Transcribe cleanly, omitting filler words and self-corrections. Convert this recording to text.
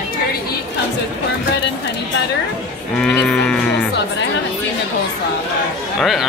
Care to Eat comes with cornbread and honey butter. And it's coleslaw, but I haven't seen the coleslaw. All right,